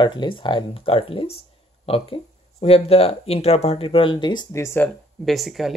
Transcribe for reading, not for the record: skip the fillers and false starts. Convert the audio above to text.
Cartilage, hyaline cartilage. Okay, we have the intervertebral disc. These are basically